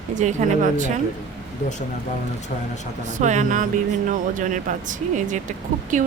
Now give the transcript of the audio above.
এই যে এখানে পাচ্ছেন 10 আনা, 12 আনা, 6 আনা, 7 আনা, 6 আনা বিভিন্ন ওজনের পাচ্ছি। এই যে একটা খুব কিউট।